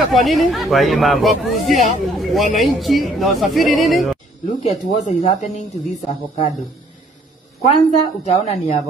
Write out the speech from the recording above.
Kwa nini? Kwa hii mambo. Kwa kuuzia wananchi na wasafiri nini? Look at what is happening to this avocado. Kwanza utaona ni.